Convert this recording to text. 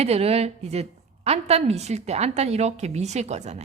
얘들을 이제 안단 미실 때 안단 이렇게 미실 거잖아요.